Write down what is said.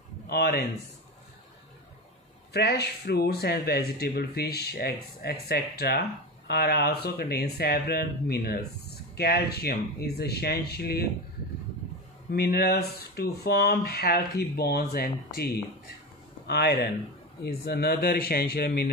Orange. Fresh fruits and vegetable, fish, eggs, etc. are also contain several minerals. Calcium is essentially minerals to form healthy bones and teeth. Iron is another essential mineral.